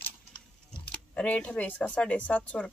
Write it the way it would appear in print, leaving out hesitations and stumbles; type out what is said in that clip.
Rate है इसका 750 रुपये।